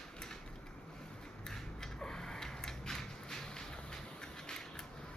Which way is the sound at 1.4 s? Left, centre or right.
Centre.